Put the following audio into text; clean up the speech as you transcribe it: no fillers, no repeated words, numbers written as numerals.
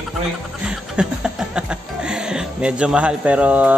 Medyo mahal pero